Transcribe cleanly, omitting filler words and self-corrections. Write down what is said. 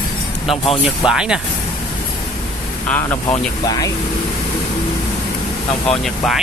Đồng hồ Nhật Bãi nè. Đồng hồ Nhật Bãi. Đồng hồ Nhật Bãi.